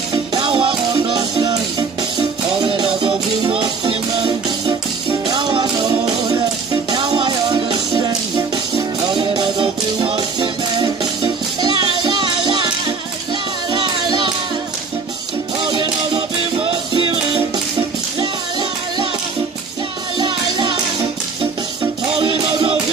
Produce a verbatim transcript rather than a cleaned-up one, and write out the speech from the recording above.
Now I understand. All that other be working man. Now I know that. Now I understand. All that other be working man. La la la la la la. All that other be working man. La la la la la la. All that other.